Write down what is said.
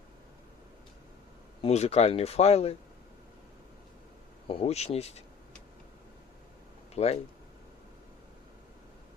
Музикальні файли, гучність, play.